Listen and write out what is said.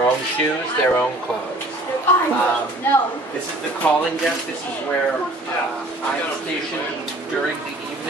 Own shoes, their own clothes. This is the calling desk. This is where I'm stationed during the evening.